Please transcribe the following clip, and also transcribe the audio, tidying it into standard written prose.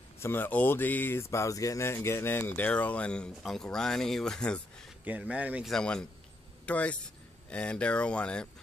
Some of the oldies, Bob was getting it and getting it, and Daryl and Uncle Ronnie was getting mad at me because I won twice, and Daryl won it.